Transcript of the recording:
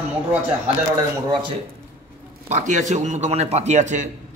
Motor আছে, 1000 ওয়াটের motor আছে, পাতি আছে, উন্নত মানের পাতি আছে।